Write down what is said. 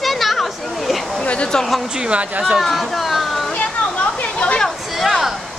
先拿好行李。因为是状况剧吗？加手机。对啊。天哪，我们要变游泳池了。